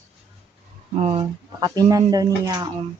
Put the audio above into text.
Oh, pakapinan daw niya oh.